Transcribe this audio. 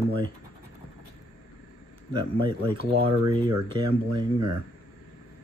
That might like lottery or gambling or.